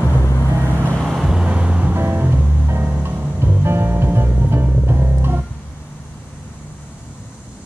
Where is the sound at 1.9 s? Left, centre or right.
Right.